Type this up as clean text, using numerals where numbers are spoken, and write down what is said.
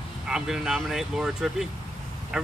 I'm going to nominate Laura Trippi.